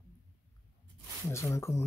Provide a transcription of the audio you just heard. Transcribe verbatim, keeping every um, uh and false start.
Me suenan como